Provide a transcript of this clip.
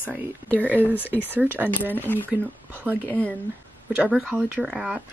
Site. There is a search engine and you can plug in whichever college you're at.